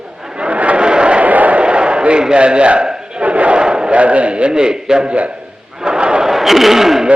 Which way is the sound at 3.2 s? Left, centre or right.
Right.